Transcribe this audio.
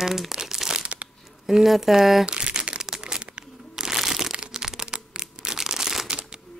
Another.